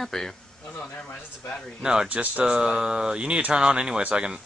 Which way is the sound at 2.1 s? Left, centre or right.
Right.